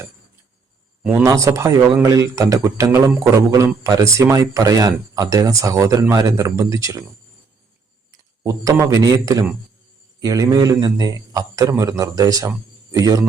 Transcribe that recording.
മൂന്നാം സഭാ യോഗങ്ങളിൽ തന്റെ കുറ്റങ്ങളും കുറവുകളും പരസ്യമായി പറയാൻ അദ്ദേഹം സഹോദരന്മാരെ നിർബന്ധിച്ചിരുന്നു. ഉത്തമ വിനയത്തിലും എളിമയിലും നിന്നേ അത്തരമൊരു നിർദ്ദേശം ഉയർന്നു.